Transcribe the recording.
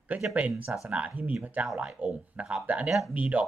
ก็จะเป็นศาสนาที่มีพระเจ้าหลายองค์นะครับ แต่อันเนี้ยมีดอก